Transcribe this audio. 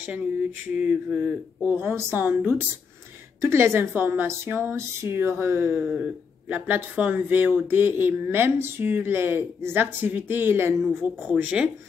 Chaîne YouTube auront sans doute toutes les informations sur la plateforme VOD et même sur les activités et les nouveaux projets.